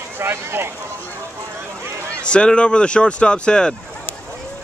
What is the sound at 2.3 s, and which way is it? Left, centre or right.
Speech, centre.